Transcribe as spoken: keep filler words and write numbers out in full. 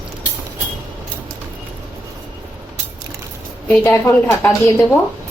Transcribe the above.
এটা এখন ঢাকা দিয়ে দেব।